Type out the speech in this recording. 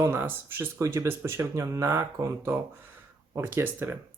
Nas. Wszystko idzie bezpośrednio na konto orkiestry.